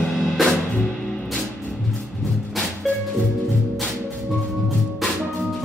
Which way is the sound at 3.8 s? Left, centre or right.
Centre.